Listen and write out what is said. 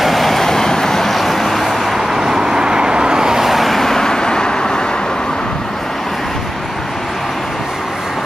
(no speech)